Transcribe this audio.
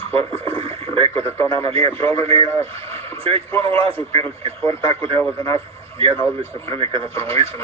Sport. Rekao da to nama nije problem i da se već puno ulaže u pirotski sport, tako da je ovo za nas jedna odlična prilika da promovišemo.